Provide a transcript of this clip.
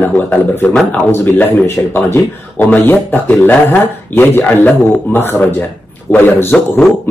Wa taala berfirman, "A'udzubillahi minasyaitonirrajim, wa may yattaqillaha yaj'al lahu makhraja wa yarzuqhu.